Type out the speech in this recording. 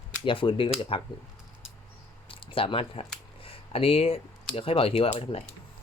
อย่าฝืนดึงแล้วจะพัง สามารถ อันนี้เดี๋ยวค่อยบอกอีกทีว่าเอาไปทำอะไร